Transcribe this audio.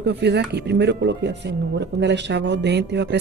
O que eu fiz aqui? Primeiro eu coloquei a cenoura, quando ela estava al dente, eu acrescentei.